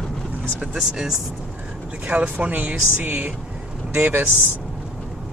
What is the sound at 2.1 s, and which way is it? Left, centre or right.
Speech, right.